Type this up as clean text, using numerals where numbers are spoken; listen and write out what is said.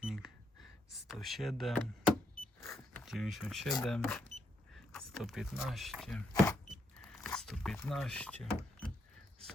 107, 97, 115, 115.